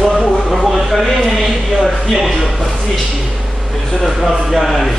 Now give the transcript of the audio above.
Работать коленями и делать уже подсечки. То есть это как раз идеальная вещь.